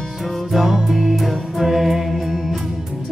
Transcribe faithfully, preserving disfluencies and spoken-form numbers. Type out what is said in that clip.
So don't be afraid.